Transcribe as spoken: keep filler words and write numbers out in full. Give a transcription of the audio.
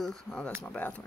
Oh, that's my bathroom.